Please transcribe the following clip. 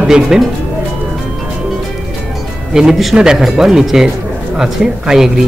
দেখবেন। এই নির্দেশনা দেখার পর নিচে আছে I agree.